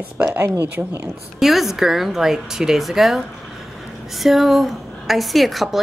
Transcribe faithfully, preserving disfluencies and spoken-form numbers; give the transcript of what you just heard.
But I need two hands. He was groomed like two days ago. So I see a couple.